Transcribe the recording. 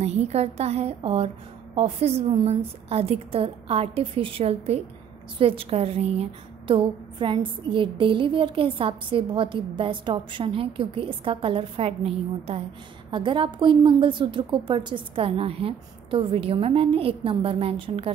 नहीं करता है और ऑफिस वुमेन्स अधिकतर आर्टिफिशियल पे स्विच कर रही हैं। तो फ्रेंड्स, ये डेली वेयर के हिसाब से बहुत ही बेस्ट ऑप्शन है क्योंकि इसका कलर फेड नहीं होता है। अगर आपको इन मंगलसूत्र को परचेस करना है तो वीडियो में मैंने एक नंबर मेंशन कर।